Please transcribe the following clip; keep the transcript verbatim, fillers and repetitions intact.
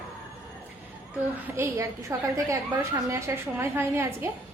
তো এই আর কি, সকাল থেকে একবারও সামনে আসার সময় হয়নি আজকে।